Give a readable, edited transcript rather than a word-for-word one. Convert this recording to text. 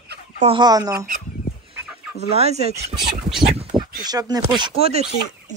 Погано влазять. І щоб не пошкодити.